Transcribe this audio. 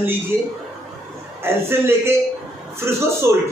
लीजिए, एलसीएम लेके फिर उसको सोल्व।